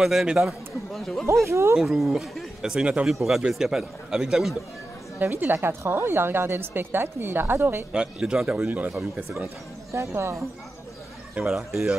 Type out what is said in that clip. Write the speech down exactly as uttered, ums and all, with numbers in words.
Mademoiselle, mesdames. Bonjour. Bonjour. Bonjour. C'est une interview pour Radio Escapade avec David. David, il a quatre ans, il a regardé le spectacle, il a adoré. Ouais, il est déjà intervenu dans l'interview précédente. D'accord. Et voilà. Et euh,